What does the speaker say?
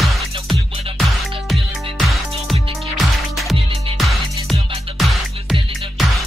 With no clue what I'm doing, 'cause dealers and dealers go with the cash. Dealing and dealing, that's done by the village, we're selling them.